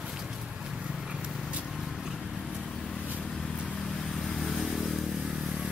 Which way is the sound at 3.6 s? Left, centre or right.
Centre.